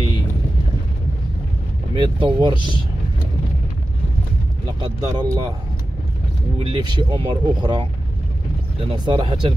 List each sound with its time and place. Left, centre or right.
2.0 s speech: right
4.7 s speech: centre
6.6 s speech: centre